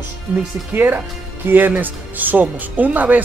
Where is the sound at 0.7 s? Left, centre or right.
Right.